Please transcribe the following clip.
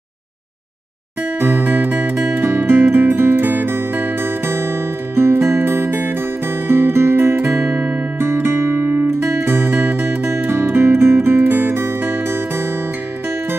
(no speech)